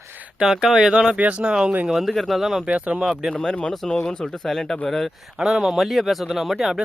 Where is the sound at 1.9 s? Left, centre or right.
Centre.